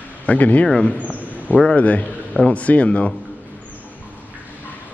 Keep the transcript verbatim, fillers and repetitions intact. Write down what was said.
I can hear them. Where are they? I don't see them though.